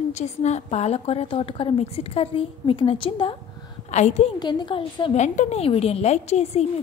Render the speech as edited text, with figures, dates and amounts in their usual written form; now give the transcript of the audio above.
చేసిన పాలకూర తోటకూర మిక్స్డ్ కర్రీ మీకు నచ్చిందా? అయితే ఇంకెందుకు ఆలస్యం, వెంటనే ఈ వీడియోని లైక్ చేసి మీ